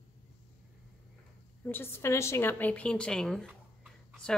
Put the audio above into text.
I'm just finishing up my painting. So